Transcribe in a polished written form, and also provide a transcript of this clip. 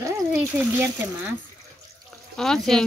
Sí se invierte más. Oh, sí.